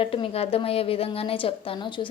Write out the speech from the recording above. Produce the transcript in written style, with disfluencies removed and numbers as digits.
మీకు అర్థమయ్యే విధంగానే చెప్తాను.